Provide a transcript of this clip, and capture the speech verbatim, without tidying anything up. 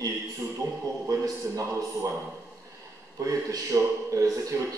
І цю думку винести на голосування. Повірте, що за ті роки,